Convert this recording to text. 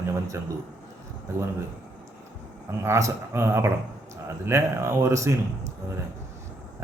ചന്തു എന്നൊക്കെ പറഞ്ഞിട്ട് ആ പടം, അതിലെ ഓരോ സീനും അതുപോലെ.